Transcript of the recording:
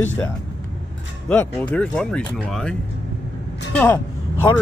Is that? Look, well, there's one reason why.